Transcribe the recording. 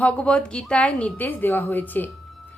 ভগবদ্ গীতায় নির্দেশ দেওয়া হয়েছে।